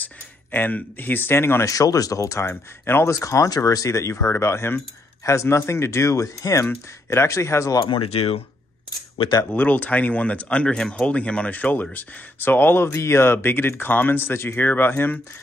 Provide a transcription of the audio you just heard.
And he's standing on his shoulders the whole time. And all this controversy that you've heard about him has nothing to do with him. It actually has a lot more to do with that little tiny one that's under him, holding him on his shoulders. So all of the bigoted comments that you hear about him,